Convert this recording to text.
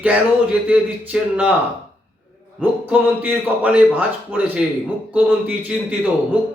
কেন যেতে দিচ্ছেন না? মুখ্যমন্ত্রীর কপালে ভাঁজ পড়েছে, মুখ্যমন্ত্রী চিন্তিত।